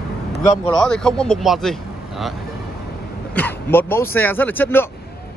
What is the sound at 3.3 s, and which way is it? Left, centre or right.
Speech, centre.